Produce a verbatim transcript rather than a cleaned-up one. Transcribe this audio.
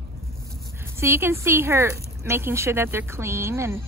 So you can see her making sure that they're clean and